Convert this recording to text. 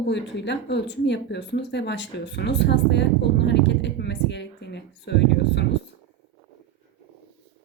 Boyutuyla ölçümü yapıyorsunuz ve başlıyorsunuz. Hastaya kolunu hareket etmemesi gerektiğini söylüyorsunuz.